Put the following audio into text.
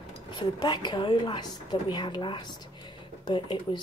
For the Beko last that we had last, but it was